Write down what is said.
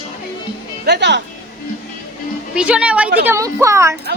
পিছনে ওইদিকে মুখ কর।